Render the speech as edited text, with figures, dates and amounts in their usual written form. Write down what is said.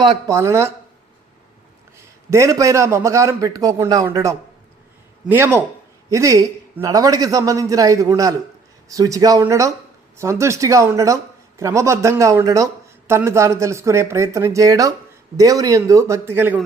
Walk పాలన, దేనిపైన మమకారం పెట్టుకోకుండా ఉండడం. నియమం. ఇది నడవడికి సంబంధించిన 5 గుణాలు. శుచిగా ఉండడం, సంతుష్టిగా ఉండడం, క్రమబద్ధంగా ఉండడం, తన్ను తాను తెలుసుకునే ప్రయత్నం చేయడం, దేవుని యందు భక్తి కలిగి ఉండడం.